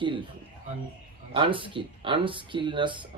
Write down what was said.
Unskilled, unskillness.